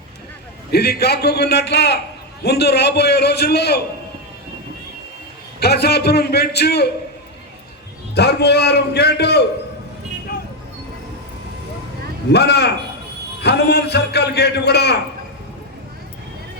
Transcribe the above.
ఇది కాకోకున్నట్ల ముందు రాబోయే రోజుల్లో కసాపురం బెంచ్, ధర్మవరం గేటు, మన హనుమాన్ సర్కిల్ గేటు కూడా.